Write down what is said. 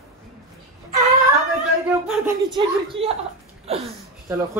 अबे सर के ऊपर से नीचे गिर गया। चलो।